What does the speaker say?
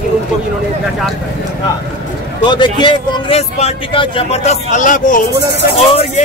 उनको भी इन्होंने लाचार कर दिया था। तो देखिए कांग्रेस पार्टी का जबरदस्त हल्ला बोल और ये।